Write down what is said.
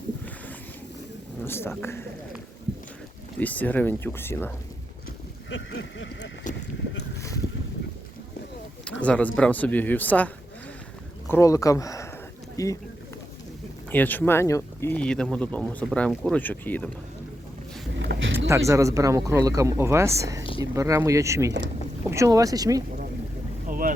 Ось так. 200 гривень тюк сіна. Зараз беремо собі вівса кроликам і ячменю і їдемо додому. Забираємо курочок і їдемо. Так, зараз беремо кроликам овес і беремо ячмінь. Об чому овес, ячмінь? Овес.